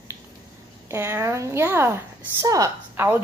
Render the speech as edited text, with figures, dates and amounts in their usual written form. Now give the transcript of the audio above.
And yeah, it sucks. I'll